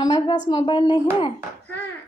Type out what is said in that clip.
हमारे पास मोबाइल नहीं है। हाँ।